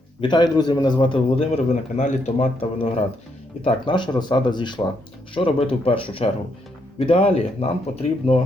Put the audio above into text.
Вітаю, друзі! Мене звати Володимир, ви на каналі Томат та Виноград. І так, наша розсада зійшла. Що робити в першу чергу? В ідеалі нам потрібно